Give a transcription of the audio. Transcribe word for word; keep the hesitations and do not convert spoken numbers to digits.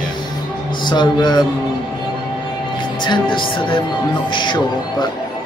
So um, contenders to them, I'm not sure, but.